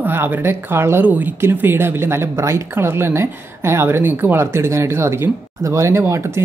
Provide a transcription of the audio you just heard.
അവരുടെ കളർ ഒരിക്കലും ഫെയ്ഡ് ആവില്ല. നല്ല ബ്രൈറ്റ് കളറിൽ തന്നെ അവരെ നിങ്ങൾക്ക് വളർത്തിയെടുക്കാനായിട്ട് സാധിക്കും. അതുപോലെ തന്നെ വാട്ടർ.